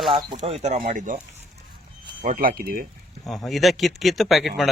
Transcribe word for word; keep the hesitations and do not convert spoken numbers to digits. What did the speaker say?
ಎಲ್ಲ ಹಾಕ್ಬಿಟ್ಟು ಈ ತರ ಮಾಡಿದ್ದು, ಹೋಟ್ಲ್ ಹಾಕಿದೀವಿ. ಇದ ಕಿತ್ ಕಿತ್ತು ಪ್ಯಾಕೆಟ್.